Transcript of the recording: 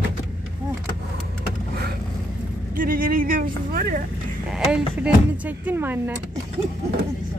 Geri geri gidiyormuşuz var ya. El frenini çektin mi anne?